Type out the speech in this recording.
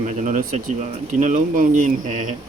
ကျွန်တော်တို့ဆက်ကြည့်ပါမယ်။ဒီနှစ်လုံးပေါင်းခြင်းနဲ့